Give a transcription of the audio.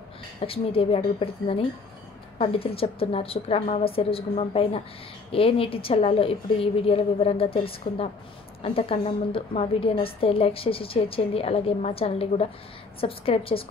లక్ష్మీదేవి అడుగు పెడుతుందని పండితులు చెప్తున్నారు. శుక్ర అమావాస్య రోజు గుమ్మం పైన ఏ నీటి చల్లాలో ఇప్పుడు ఈ వీడియోలో వివరంగా తెలుసుకుందాం. అంతకన్నా ముందు మా వీడియో నచ్చితే లైక్ చేసి షేర్ చేయండి. అలాగే మా ఛానల్ని కూడా సబ్స్క్రైబ్ చేసుకో.